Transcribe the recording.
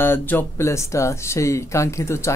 Job প্লেসটা, সেই কাঙ্ক্ষিত।